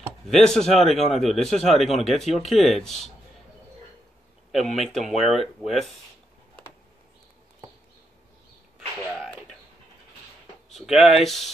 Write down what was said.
This is how they're going to do it. This is how they're going to get to your kids and make them wear it with pride. So guys,